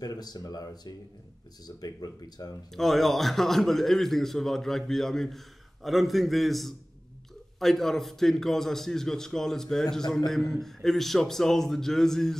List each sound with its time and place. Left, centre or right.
0.0 s speech: left
2.7 s a man's voice: centre